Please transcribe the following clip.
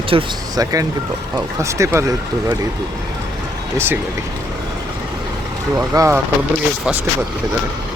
Second depot, first ಡಿಪೋದಲ್ಲಿ ಇತ್ತು ಗಾಡಿ ಇದು, AC ಗಾಡಿ. ಇವಾಗ ಕಲಬುರಗಿ ಫಸ್ಟ್ ಡಿಪೋ ಬಿಟ್ಟಿದ್ದಾರೆ.